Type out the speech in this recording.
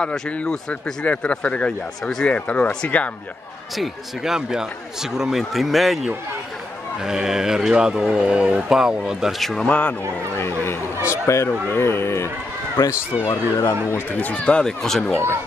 Ce l'illustra il presidente Raffaele Caiazza. Presidente, allora si cambia? Sì, si cambia sicuramente in meglio. È arrivato Paolo a darci una mano e spero che presto arriveranno molti risultati e cose nuove.